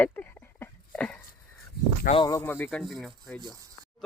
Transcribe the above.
હાલો, વ્લોગમાં બી કન્ટિન્યુ રહી જાઓ.